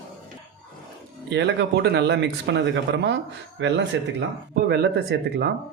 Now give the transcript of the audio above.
ஏலக்காய் போட்டு நல்லா மிக்ஸ் பண்ணதுக்கப்புறமா வெல்லம் சேர்த்துக்கலாம். இப்போ வெல்லத்தை சேர்த்துக்கலாம்.